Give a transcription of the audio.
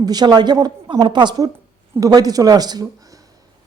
Visa লাগিয়ে আমার passport দুবাইতে চলে আসছিল।